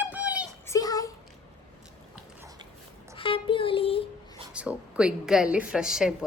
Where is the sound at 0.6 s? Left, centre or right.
Centre.